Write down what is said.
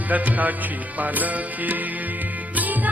दत्ताची पालखी.